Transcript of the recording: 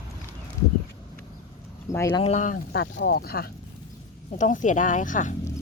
ใบล่างๆตัดออกค่ะ ไม่ต้องเสียดายค่ะ